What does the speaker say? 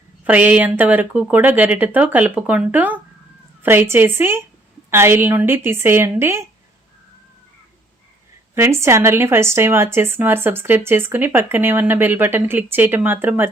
Fry అయ్యేంత వరకు కూడా గరిటెతో కలుపుకుంటూ ఫ్రై చేసి ఆయిల్ నుండి తీసేయండి. ఫ్రెండ్స్, ఛానల్ని first time watch చేసిన వారు సబ్స్క్రైబ్ చేసుకుని పక్కనే ఉన్న bell button click చేయటం మాత్రం.